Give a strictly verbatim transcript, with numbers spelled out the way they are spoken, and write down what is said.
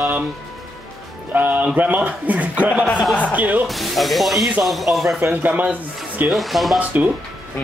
Um, um, Grandma, Grandma's skill. Okay. For ease of, of reference, Grandma's skill, Counterblast two.